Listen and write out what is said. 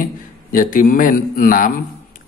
Jadi min 6.